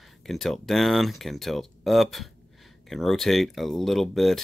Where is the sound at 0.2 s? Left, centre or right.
Centre.